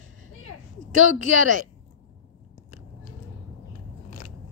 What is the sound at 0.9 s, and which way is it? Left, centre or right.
Speech, left.